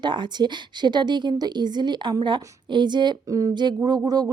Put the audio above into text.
আছে সেটা দিয়ে কিন্তু ইজিলি আমরা এই যে গুঁড়ো গুঁড়ো।